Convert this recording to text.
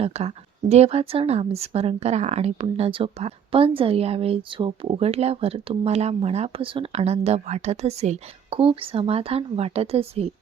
नका. देवाचं नामस्मरण करा आणि पुन्हा झोपा. पण जर यावेळी झोप उघडल्यावर तुम्हाला मनापासून आनंद वाटत असेल, खूप समाधान वाटत असेल.